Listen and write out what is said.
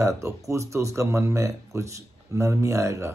तो कुछ तो उसका मन में कुछ नरमी आएगा।